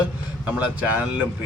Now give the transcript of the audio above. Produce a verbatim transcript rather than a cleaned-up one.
നമ്മളെ ചാനലും.